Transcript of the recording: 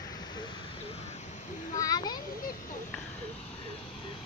மறைஞ்சிட்டோம்.